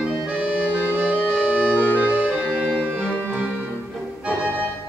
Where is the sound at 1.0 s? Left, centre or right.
Right.